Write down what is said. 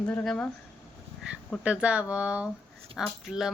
दुर्गा मग कुठं जावं आपलं.